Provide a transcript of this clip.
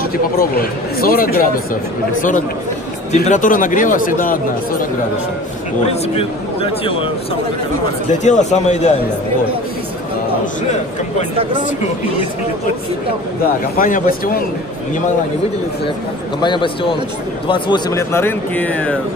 Можете попробовать. 40 градусов или 40. Температура нагрева всегда одна, 40 градусов. Вот. В принципе, для тела самое такое нормальное. Для тела самое идеальное. Вот. Уже компания «Бастион» выделилась. Да, компания «Бастион» не могла не выделиться. Компания «Бастион» 28 лет на рынке.